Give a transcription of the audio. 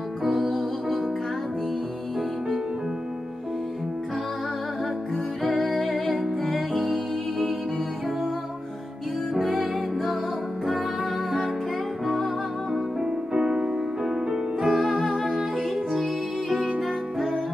こかに隠れているよ、夢のかけら。大事な。